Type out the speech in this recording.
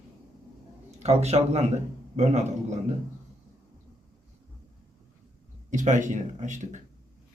Kalkış algılandı. Burnout algılandı. İtfaiye ışığını açtık.